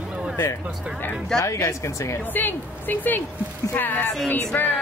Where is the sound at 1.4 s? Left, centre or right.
Left.